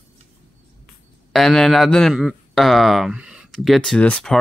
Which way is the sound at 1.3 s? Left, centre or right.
Centre.